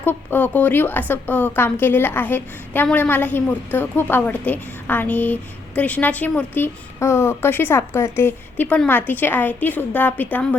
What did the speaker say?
खूप कोरीव असं काम केलेलं आहे, त्यामुळे मला ही मूर्त खूप आवडते. आणि कृष्णाची मूर्ती कशी साफ करते, ती पण मातीची आहे, तीसुद्धा पितांबरी.